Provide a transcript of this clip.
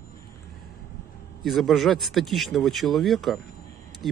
Изображать статичного человека и